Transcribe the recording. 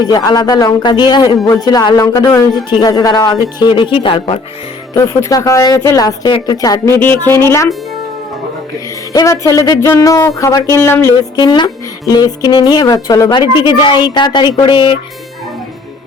যে আলাদা লঙ্কা দিয়ে বলছিল আর লঙ্কা দেবো, আমি বলছি ঠিক আছে তারাও আগে খেয়ে দেখি তারপর। তো ফুচকা খাওয়া হয়ে গেছে, লাস্টে একটা চাটনি দিয়ে খেয়ে নিলাম। এবার ছেলেদের জন্য খাবার কিনলাম, লেস কিনলাম, লেস কিনে নিয়ে এবার চলো বাড়ির দিকে যাই তাড়াতাড়ি করে।